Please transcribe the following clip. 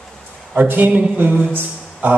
Our team includes